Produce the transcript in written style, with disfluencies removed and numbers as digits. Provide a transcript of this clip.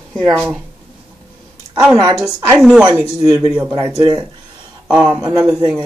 You know, I don't know. I knew I needed to do the video, but I didn't. Another thing.